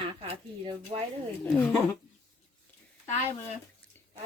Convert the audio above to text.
ขาทีแล้วไว้เลย ตายหมดเลย